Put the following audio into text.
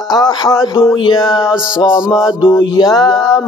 أحد يا صمد يا.